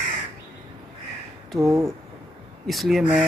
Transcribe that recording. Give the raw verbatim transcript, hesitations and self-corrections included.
तो इसलिए मैं।